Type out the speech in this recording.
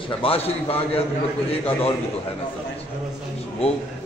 शहबाज शरीफ आ गया तो फिर तो एक आध और भी तो है ना सर वो।